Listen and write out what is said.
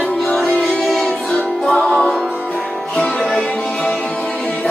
よりずっと綺麗に。